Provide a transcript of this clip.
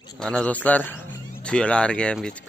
Mana do'stlar, tuyalarga ham yetib.